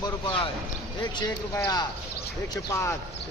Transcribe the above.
रुपये, 101 रुपया, 105.